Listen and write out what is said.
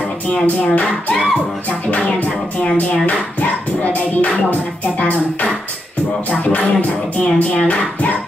Drop it down, down, low. Drop it down, down, low. Do the baby mama when I step out on the floor. Drop it down, down, low.